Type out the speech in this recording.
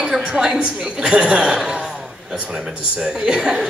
Anchor blinds me. That's what I meant to say. Yeah.